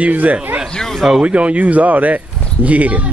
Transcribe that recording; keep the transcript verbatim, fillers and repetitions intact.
Use that. Oh, we gonna use all that. Yeah.